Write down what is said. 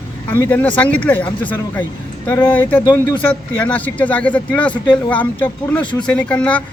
आम्ही त्यांना सांगितलं आहे आमचं सर्व काही. तर येत्या 2 दिवसात या नाशिकच्या जागेचा तिढा सुटेल व आमच्या पूर्ण शिवसैनिकांना.